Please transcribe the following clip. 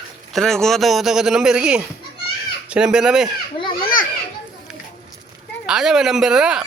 Tara, kuha to number ki. Si number na be. Wala man na. Asa man number na?